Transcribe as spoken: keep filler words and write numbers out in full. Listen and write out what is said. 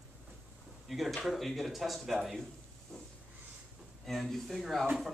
You get a crit- you get a test value, and you figure out from